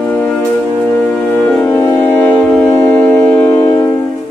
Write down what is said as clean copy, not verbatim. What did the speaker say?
(no speech)